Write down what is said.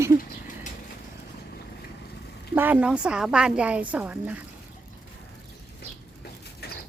บ้านน้องสาวบ้านยายสอนนะ